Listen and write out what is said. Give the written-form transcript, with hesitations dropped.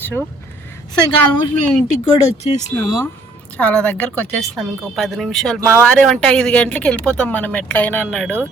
So ఇంకా almost మేము ఇంటికి కూడా వచ్చేసినాము, చాలా దగ్గరకు వచ్చేసినాము. ఇంకో 10 నిమిషాలు. మా వారేమంటే 5 గంటలకి వెళ్ళిపోతాం మనం ఎట్లయినా అన్నాడు.